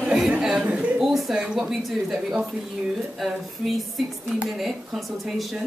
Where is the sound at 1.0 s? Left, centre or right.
Centre.